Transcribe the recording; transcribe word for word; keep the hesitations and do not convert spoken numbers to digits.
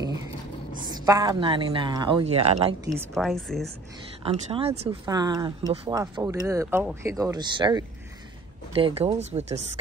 It's five ninety-nine. Oh yeah, I like these prices. I'm trying to find, before I fold it up, oh, here go the shirt that goes with the skirt.